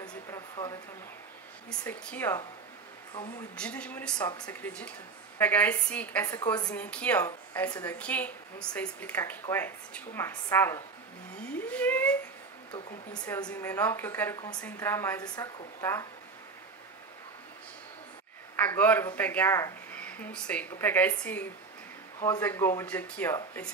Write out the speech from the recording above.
Fazer pra fora também. Isso aqui, ó, foi uma mordida de muriçoca, você acredita? Vou pegar essa corzinha aqui, ó. Essa daqui, não sei explicar que cor é essa. Tipo marsala. Ih, tô com um pincelzinho menor porque eu quero concentrar mais essa cor, tá? Agora eu vou pegar, não sei, vou pegar esse rosa gold aqui, ó. Esse